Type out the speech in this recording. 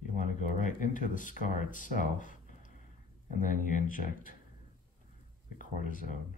You want to go right into the scar itself, and then you inject the cortisone.